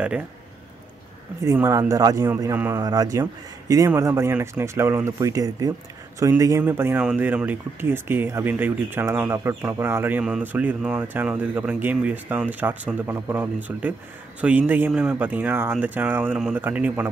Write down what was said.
இதுக்கு மேலே அந்த ராஜ்யம் பார்த்திங்கன்னா நம்ம ராஜ்யம். இதே மாதிரி தான் பார்த்திங்கன்னா next next level வந்து போயிட்டே இருக்குது. ஸோ இந்த கேமே பார்த்திங்கன்னா வந்து நம்மளுடைய குட்டி எஸ்கே அப்படின்ற யூடியூப் சேனல் தான் வந்து அப்லோட் பண்ண போகிறோம். ஆல்ரெடி நம்ம வந்து சொல்லியிருந்தோம் அந்த சேனல் வந்து இதுக்கப்புறம் கேம் வீடியோஸ் தான் வந்து ஷார்ட்ஸ் வந்து பண்ண போகிறோம் அப்படின்னு சொல்லிட்டு. ஸோ இந்த கேம்லையுமே பார்த்திங்கன்னா அந்த சேனலை வந்து நம்ம வந்து கண்டினியூ பண்ண.